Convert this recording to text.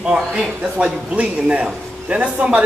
Are ant. That's why you bleeding now. Then that's somebody.